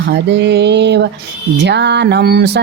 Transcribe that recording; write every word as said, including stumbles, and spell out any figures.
మహదేవ ధ్యానం.